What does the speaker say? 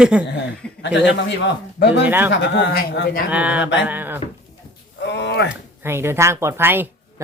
อาจารย์ยังมาพี่บ่ เบิ่งเบิ่งสิเข้าไปผูกให้บ่เป็นหยัง ไป เอา โอ้ย ให้เดินทางปลอดภัย